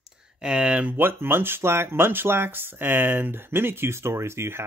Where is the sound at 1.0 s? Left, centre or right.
Right.